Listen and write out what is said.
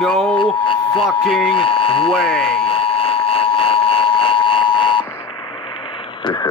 No fucking way.